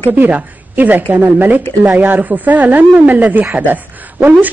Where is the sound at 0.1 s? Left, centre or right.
Right.